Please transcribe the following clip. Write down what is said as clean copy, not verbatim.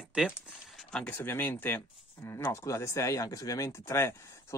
Anche se ovviamente, no scusate, 6, anche se ovviamente 3 sono